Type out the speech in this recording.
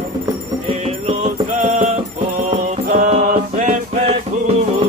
En los campos hacen fecundos.